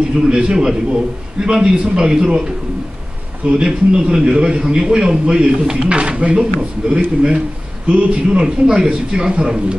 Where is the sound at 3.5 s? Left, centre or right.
Right.